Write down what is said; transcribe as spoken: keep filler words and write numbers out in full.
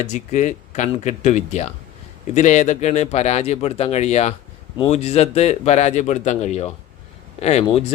Magic, കൺകെട്ട് വിദ്യ. ഇതിലേതൊക്കെയാണ് പരാജയപ്പെടുത്താൻ കഴിയുക? മൂജിസത്ത് പരാജയപ്പെടുത്താൻ കഴിയുമോ? ഏ മൂജിസ.